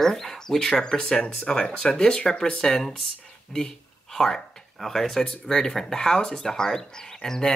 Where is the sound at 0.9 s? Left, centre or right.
Left.